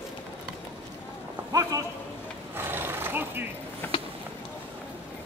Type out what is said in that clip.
Baczność! Polski!